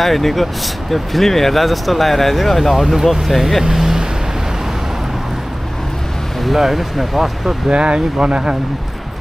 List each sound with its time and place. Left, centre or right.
0.0 s speech: centre
2.7 s speech: centre
3.7 s vehicle: centre
6.4 s speech: centre
7.7 s speech: right